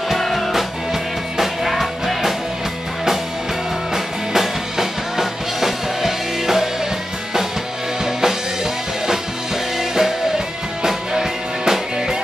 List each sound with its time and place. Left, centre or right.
0.2 s music: centre
0.5 s music: centre
3.9 s music: centre
8.0 s music: centre
9.8 s music: centre